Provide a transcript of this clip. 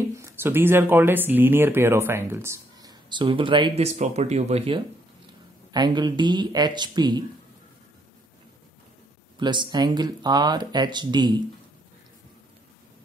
So these are called as linear pair of angles. So we will write this property over here. Angle DHP plus angle RHD.